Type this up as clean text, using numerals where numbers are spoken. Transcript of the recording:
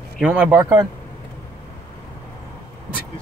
You want my bar card?